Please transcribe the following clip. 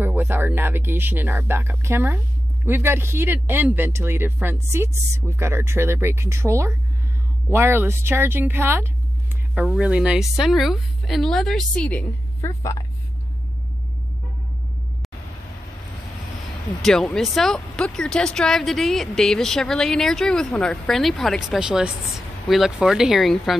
With our navigation and our backup camera. We've got heated and ventilated front seats. We've got our trailer brake controller, wireless charging pad, a really nice sunroof, and leather seating for five. Don't miss out. Book your test drive today at Davis Chevrolet in Airdrie with one of our friendly product specialists. We look forward to hearing from